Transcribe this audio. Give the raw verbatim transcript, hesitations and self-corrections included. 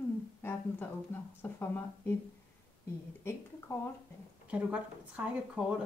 Verden, der åbner sig for mig ind i et enkelt kort. Kan du godt trække et kort?